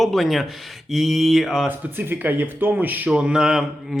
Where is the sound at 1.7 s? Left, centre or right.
Right.